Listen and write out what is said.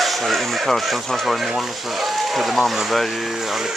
Så Emil Törnström som jag sa i mål och så Peder Mannerberg, Alex.